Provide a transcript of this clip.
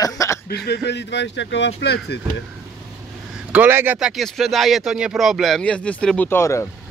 Byśmy byli 20 koła w plecy, ty. Kolega takie sprzedaje, to nie problem, jest dystrybutorem.